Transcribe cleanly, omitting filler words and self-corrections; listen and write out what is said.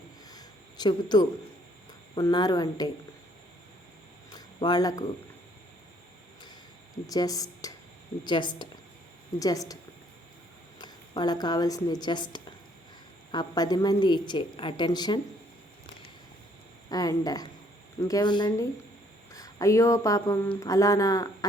చెబుతూ ఉన్నారు అంటే వాళ్లకు just just just వాళ్ళకి కావాల్సింది జస్ట్ ఆ 10 మంది ఇచ్చే అటెన్షన్. అండ్ ఇంకేముందండి, అయ్యో పాపం అలానా.